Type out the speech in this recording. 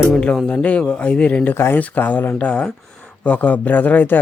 ఇంట్లో ఉందండి. ఇవి 2 కాయిన్స్ కావాలంట. ఒక బ్రదర్ అయితే.